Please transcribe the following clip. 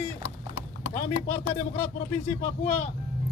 Kami Partai Demokrat Provinsi Papua.